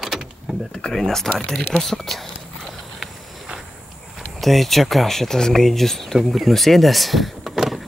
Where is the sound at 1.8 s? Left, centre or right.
Centre.